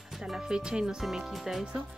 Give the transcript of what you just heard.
Hasta la fecha y no se me quita eso.